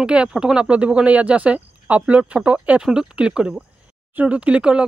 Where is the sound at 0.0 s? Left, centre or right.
Centre.